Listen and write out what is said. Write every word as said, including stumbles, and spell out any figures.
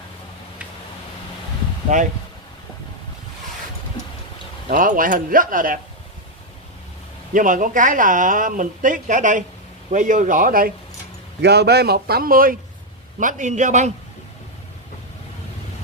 Đây. Đó, ngoại hình rất là đẹp. Nhưng mà có cái là mình tiếc ở đây, quay vô rõ đây, G B một tám mươi Made in Japan.